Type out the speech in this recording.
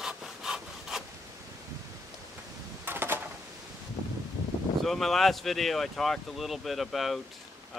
So in my last video I talked a little bit about